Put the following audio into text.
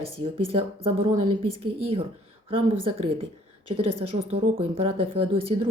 Після заборони Олімпійських ігор храм був закритий. 406 року імператор Феодосій